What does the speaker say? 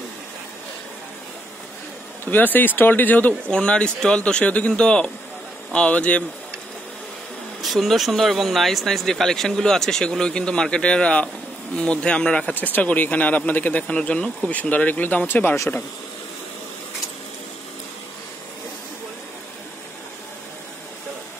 তো ভিউয়ার্স, এই স্টলটি যেহেতু ওনার স্টল, তো সেহেতু কিন্তু যে সুন্দর সুন্দর এবং নাইস নাইস যে কালেকশনগুলো আছে সেগুলো কিন্তু মার্কেটের মধ্যে আমরা রাখার চেষ্টা করি এখানে আর আপনাদেরকে দেখানোর জন্য। খুবই সুন্দর। আর এগুলোর দাম হচ্ছে 1200 টাকা।